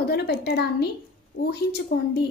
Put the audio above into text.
మొదలుపెట్టడాన్ని ఊహించుకోండి.